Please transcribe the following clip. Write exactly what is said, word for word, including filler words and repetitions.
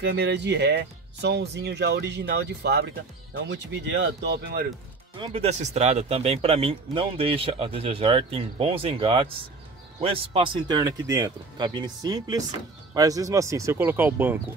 Câmera de ré, somzinho já original de fábrica. É um multimídia, ó, top, hein, Maroto? O câmbio dessa Strada também, para mim, não deixa a desejar, tem bons engates. O espaço interno aqui dentro, cabine simples, mas mesmo assim, se eu colocar o banco